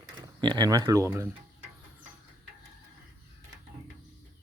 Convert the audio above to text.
เนี่ยเห็นไหมหลวมเลย